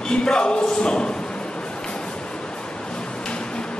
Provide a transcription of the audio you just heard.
E para outros não.